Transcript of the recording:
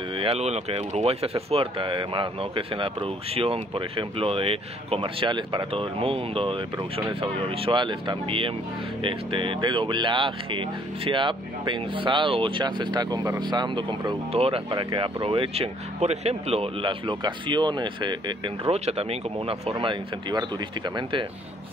De algo en lo que Uruguay se hace fuerte además, ¿no? Que es en la producción, por ejemplo, de comerciales para todo el mundo, de producciones audiovisuales también, de doblaje. ¿Se ha pensado o ya se está conversando con productoras para que aprovechen, por ejemplo, las locaciones en Rocha también como una forma de incentivar turísticamente?